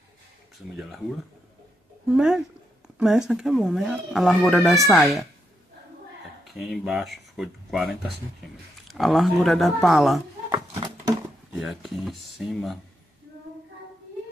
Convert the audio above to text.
Precisa medir a largura? Mas essa aqui é bom, né? A largura da saia. Aqui embaixo ficou de 40 centímetros. A largura da pala. E aqui em cima.